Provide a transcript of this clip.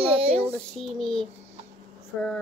Not be able to see me for.